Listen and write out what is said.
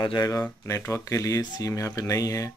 आ जाएगा। नेटवर्क के लिए सिम यहाँ पे नहीं है।